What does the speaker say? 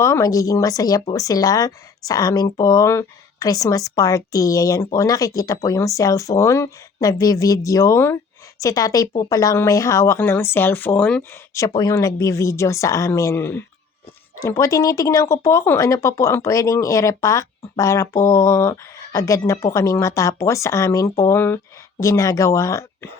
Magiging masaya po sila sa amin pong Christmas party. Ayan po, nakikita po yung cellphone, nagvi-video. Si tatay po pala ang may hawak ng cellphone. Siya po yung nagvi-video sa amin. Yan po, tinitignan ko po kung ano pa po ang pwedeng i-repack para po agad na po kaming matapos sa amin pong ginagawa.